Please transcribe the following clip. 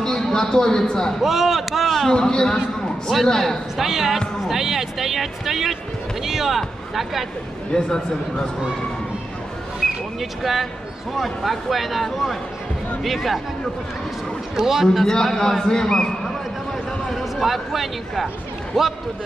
Готовится. Вот, Щукин, Сираев. Стоять, стоять, стоять, стоять. На нее. Накатывай. Без оценки бросковой техники. Умничка. Спокойно. Вика. Плотно, Судья спокойно. Казымов. Спокойненько. Оп, туда.